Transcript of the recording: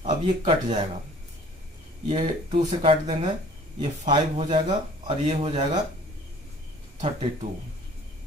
अब ये कट जाएगा, ये 2 से काट देंगे, ये 5 हो जाएगा और ये हो जाएगा 32।